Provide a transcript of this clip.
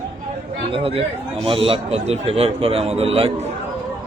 দেখা যাক আমার লাক কতদূর ফেভার করে আমাদের লাক।